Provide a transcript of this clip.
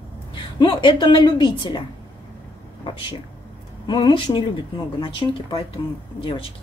Ну, это на любителя вообще. Мой муж не любит много начинки, поэтому, девочки,